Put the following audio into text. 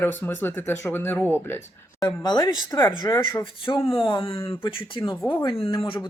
Переосмислити те, що вони роблять. Малевич стверджує, що в цьому почутті нового не може бути.